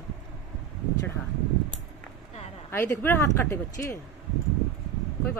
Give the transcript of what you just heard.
चढ़ा। आई देख बेटा, हाथ काटे बच्चे। कोई।